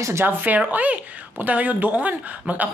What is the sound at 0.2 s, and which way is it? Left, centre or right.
Speech, right.